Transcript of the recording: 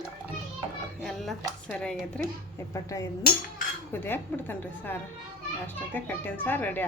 ಎಲ್ಲ ಸರಿಯಾಗೈತೆ ರೀ. ಇಪ್ಪತ್ತ ಇದನ್ನ ಕುದಿಯಾಕೆ ಬಿಡ್ತಾನೆ ರೀ ಸಾರು. ಅಷ್ಟೊತ್ತಿಗೆ ಕಟ್ಟಿನ ಸಾರು ರೆಡಿ.